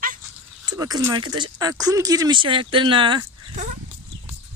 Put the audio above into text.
Dur bakalım arkadaş. Aa, kum girmiş ayaklarına.